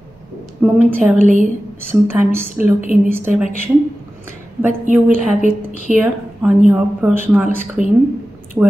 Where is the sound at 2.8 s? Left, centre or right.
Right.